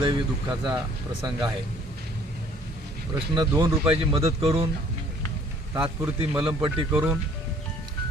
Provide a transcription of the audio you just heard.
दुःखाचा प्रसंग आहे. प्रश्न 2 रुपयाची मदत करून, तात्पुरती मलमपट्टी करून.